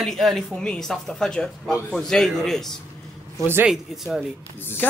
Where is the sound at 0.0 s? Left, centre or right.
Centre.